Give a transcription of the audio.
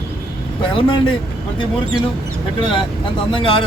వెళ్ళమండి ప్రతి ఊరికిను ఎక్కడ ఎంత అందంగా.